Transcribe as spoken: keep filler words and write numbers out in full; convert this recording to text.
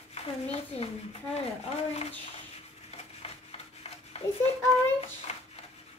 For making color orange. Is it orange?